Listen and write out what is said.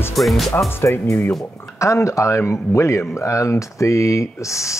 Springs, upstate New York. And I'm William, and the